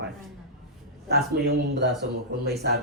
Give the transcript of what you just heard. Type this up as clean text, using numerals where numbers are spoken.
Taas mo yung braso mo kung may sabi.